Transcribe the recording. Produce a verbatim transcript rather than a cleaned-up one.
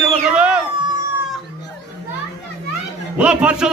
Bakalım. Ulan parçala.